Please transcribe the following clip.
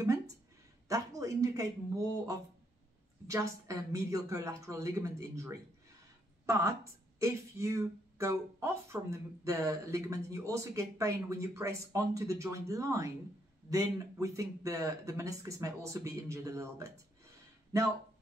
Ligament, that will indicate more of just a medial collateral ligament injury. But if you go off from the ligament and you also get pain when you press onto the joint line, then we think the meniscus may also be injured a little bit. Now,